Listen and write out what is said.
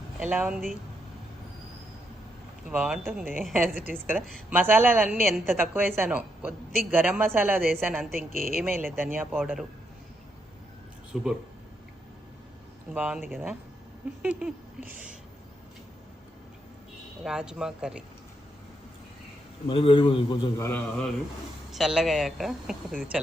ఎలా ఉంది? బాగుంటుంది as it is కదా. మసాలాలన్నీ ఎంత తక్కువ వేసానో, కొద్ది గరం మసాలా వేసాను అంతే, ఇంకేమీ లేదు. ధనియా పౌడరు. సూపర్. బాగుంది కదా రాజ్మా కర్రీ. మరి వేడిగా ఉంది కొంచెం అలానే. చల్లగా అయ్యాక.